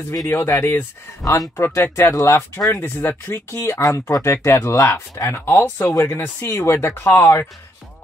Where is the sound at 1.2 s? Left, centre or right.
Left.